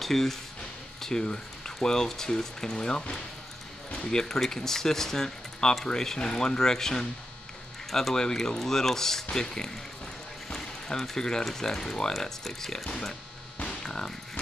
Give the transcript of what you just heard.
Tooth to 12 tooth pinwheel. We get pretty consistent operation in one direction. Other way we get a little sticking. Haven't figured out exactly why that sticks yet, but